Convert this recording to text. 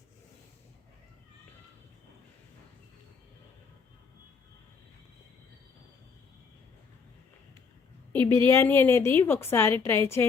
ఈ బిర్యానీ అనేది ఒకసారి ట్రై చేయండి.